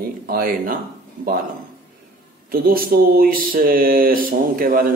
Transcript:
आए ना बालम। तो दोस्तों, इस सॉन्ग के बारे में।